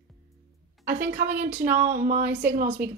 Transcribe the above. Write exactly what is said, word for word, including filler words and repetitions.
I think coming into now my second last week of